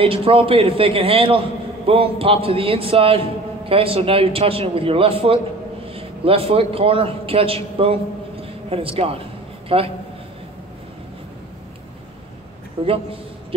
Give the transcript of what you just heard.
Age appropriate, if they can handle, boom, pop to the inside. Okay, so now you're touching it with your left foot, corner, catch, boom, and it's gone. Okay? Here we go.